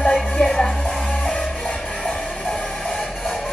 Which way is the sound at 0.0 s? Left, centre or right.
Left.